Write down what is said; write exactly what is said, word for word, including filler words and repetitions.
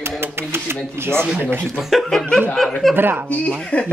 Almeno quindici venti giorni che non si può guidare. Bravo, ma.